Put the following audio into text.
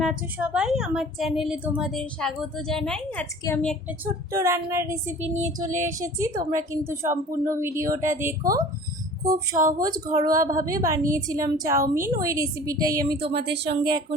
আছো সবাই? আমার চ্যানেলে তোমাদের স্বাগত জানাই। আজকে আমি একটা ছোট্ট রান্নার রেসিপি নিয়ে চলে এসেছি, তোমরা কিন্তু সম্পূর্ণ ভিডিওটা দেখো। খুব সহজ ঘরোয়াভাবে বানিয়েছিলাম চাউমিন, ওই রেসিপিটাই আমি তোমাদের সঙ্গে এখন।